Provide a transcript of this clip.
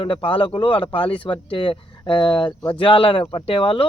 ఉండే పాలకులు, ఆడ పాలిష్ పట్టే వజ్రాలను పట్టేవాళ్ళు.